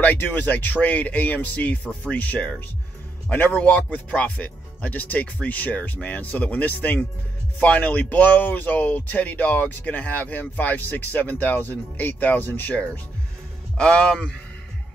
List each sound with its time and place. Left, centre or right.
0.0 s speech: left
13.7 s a man's voice: centre